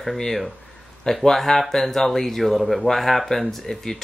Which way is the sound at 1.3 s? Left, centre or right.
Centre.